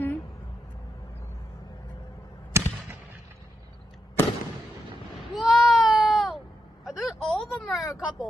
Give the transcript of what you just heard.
Whoa! Are those all of them or a couple?